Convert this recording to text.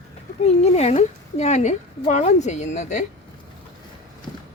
അപ്പോൾ ഇങ്ങനെയാണ് ഞാൻ വളം ചെയ്യുന്നത്.